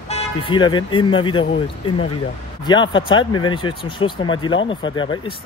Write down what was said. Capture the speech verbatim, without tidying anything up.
Die Fehler werden immer wiederholt, immer wieder. Ja, verzeiht mir, wenn ich euch zum Schluss nochmal die Laune verderbe. Ist